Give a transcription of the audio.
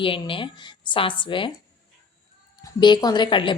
ಎಣ್ಣೆ, ಸಾಸಿವೆ, ಬೇಕು ಅಂದರೆ ಕಡಲೆ.